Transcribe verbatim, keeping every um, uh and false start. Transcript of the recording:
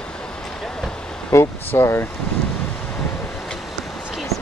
Oh, sorry. Excuse.